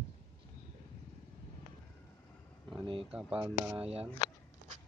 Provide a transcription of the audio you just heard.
Nah, ini kapal nelayan.